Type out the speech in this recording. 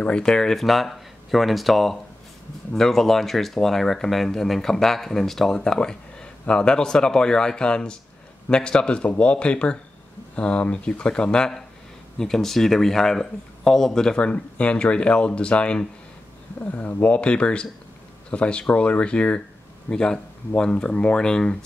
Right there. If not, go and install Nova Launcher is the one I recommend, and then come back and install it that way. That'll set up all your icons. Next up is the wallpaper. If you click on that, you can see that we have all of the different Android L design wallpapers. So if I scroll over here, we got one for morning.